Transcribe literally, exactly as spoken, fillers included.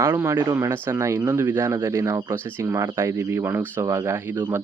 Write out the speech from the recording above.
ಕಾಳು ಮಾಡಿರೋ ಮೆಣಸನ್ನ ಇನ್ನೊಂದು ವಿಧಾನದಲ್ಲಿ ನಾವು ಪ್ರೊಸೆಸಿಂಗ್ ಮಾಡ್ತಾ ಇದ್ದೀವಿ ಒಣಗಿಸುವಾಗ. ಇದು.